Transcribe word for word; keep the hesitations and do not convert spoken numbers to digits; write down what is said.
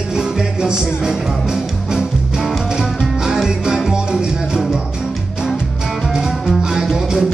Back your same problem. I think my body has to rock. I got to.